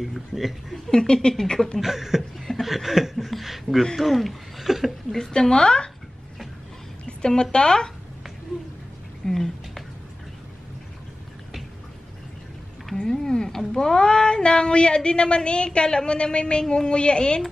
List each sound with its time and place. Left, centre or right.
0.0 s speech: centre
0.8 s speech: centre
1.8 s a sound: centre
2.3 s chuckle: centre
2.6 s speech: centre
5.1 s speech: centre
7.1 s a sound: centre
7.5 s speech: centre
9.2 s a sound: centre
12.9 s speech: centre